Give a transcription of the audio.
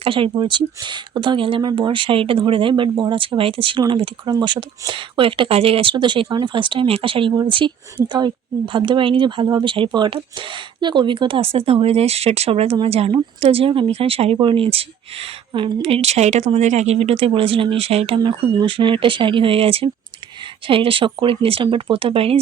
একা শাড়ি পরেছি। কোথাও গেলে আমার বর শাড়িটা ধরে দেয়, বাট বর আজকে বাড়িতে ছিল না, ব্যতিক্রম বশত ও একটা কাজে গেছিলো, তো সেই কারণে ফার্স্ট টাইম একা শাড়ি পরেছি। তাও ভাবতে পারিনি যে ভালো হবে শাড়ি পরাটা। যাক, অভিজ্ঞতা আস্তে আস্তে হয়ে যায়, সেটা সবাই তোমরা জানো। তো যাই হোক, আমি এখানে শাড়ি পরে নিয়েছি। আর এই শাড়িটা তোমাদেরকে আগের ভিডিওতে বলেছিলাম, এই শাড়িটা আমার খুব ইমোশনাল একটা শাড়ি হয়ে গেছে। শাড়িটা শখ করে কিনেছিলাম, বাট পরতে পারিনি।